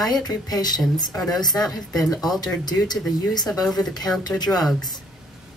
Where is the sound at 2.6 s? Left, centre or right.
Left.